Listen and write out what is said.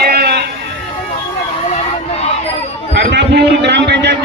Sardapur ग्रामपंचायत.